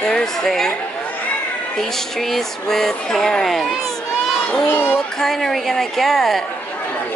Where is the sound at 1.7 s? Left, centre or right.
Centre.